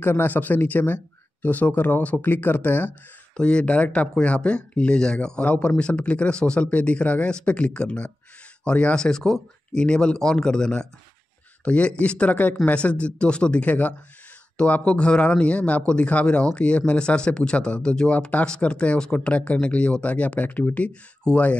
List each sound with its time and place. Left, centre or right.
0.0 s speech: left
3.3 s speech: centre